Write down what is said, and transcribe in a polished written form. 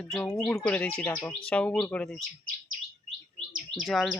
উবুড় করে দিয়েছি, দেখো সব উবুড় করে দিয়েছি জল।